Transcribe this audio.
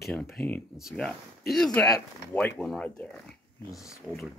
Can of paint. What's we got? Is that white one right there? This older.